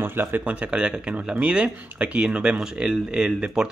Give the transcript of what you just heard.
La frecuencia cardíaca que nos la mide, aquí nos vemos el deporte.